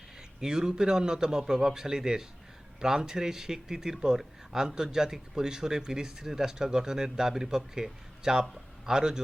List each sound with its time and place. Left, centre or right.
0.3 s speech: centre